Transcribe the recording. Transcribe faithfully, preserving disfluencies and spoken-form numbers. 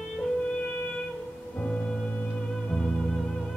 (no speech)